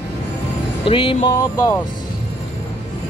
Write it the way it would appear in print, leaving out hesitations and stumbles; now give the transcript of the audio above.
Three more balls.